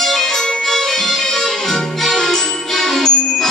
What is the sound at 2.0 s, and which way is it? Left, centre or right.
Music, centre.